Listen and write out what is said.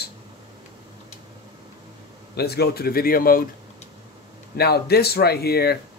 Let's go to the video mode. Now this right here